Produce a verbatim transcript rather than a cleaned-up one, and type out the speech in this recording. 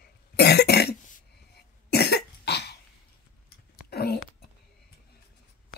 Wait.